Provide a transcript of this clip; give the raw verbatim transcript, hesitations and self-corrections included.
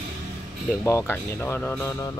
Đường bo cạnh này nó nó nó nó.